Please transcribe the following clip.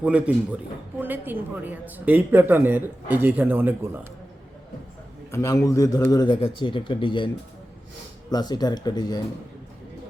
2.75 ভরি। 2.75 ভরি আছে। এই প্যাটার্নের এই যে এখানে অনেকগুলা, আমি আঙুল দিয়ে ধরে ধরে দেখাচ্ছি। এটা একটা ডিজাইন, প্লাস এটার একটা ডিজাইন।